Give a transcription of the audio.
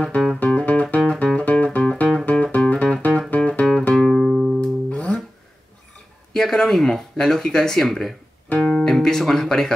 Y acá lo mismo, la lógica de siempre. Empiezo con las parejas.